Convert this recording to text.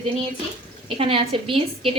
নিয়েছি। এখানে আছে বিনস কেটে।